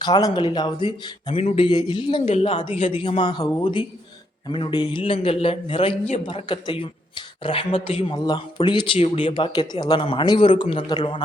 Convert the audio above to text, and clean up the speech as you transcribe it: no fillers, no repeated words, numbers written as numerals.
காலங்களிலாவது நம்மினுடைய இல்லங்களில் அதிக அதிகமாக ஓதி நம்மினுடைய இல்லங்களில் நிறைய பரக்கத்தையும் ரஹ்மத்தையும் அல்லாஹ் பொழியச் செய்யக்கூடிய பாக்கியத்தை அல்லாஹ் நம் அனைவருக்கும் தந்தருள்வானா.